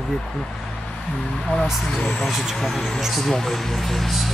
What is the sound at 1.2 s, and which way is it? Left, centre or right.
Speech, centre.